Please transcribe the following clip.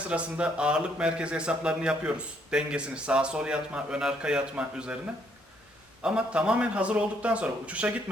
Sırasında ağırlık merkezi hesaplarını yapıyoruz. Dengesini sağ sol yatma, ön arka yatma üzerine. Ama tamamen hazır olduktan sonra uçuşa gitmeden